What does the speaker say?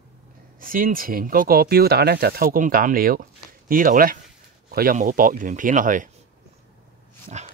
先前嗰個錶帶咧就偷工減料，呢度咧佢又冇駁圓片落去。